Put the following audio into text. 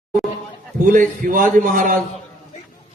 Phule Shivaji Maharaj.